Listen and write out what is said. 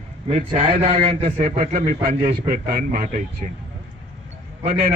మీరు ఛాయ్ తాగేంత సేపట్లో మీ పని చేసి పెడతా అని మాట ఇచ్చిండు. మరి నేను